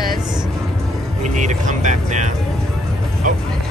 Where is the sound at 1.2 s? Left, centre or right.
Right.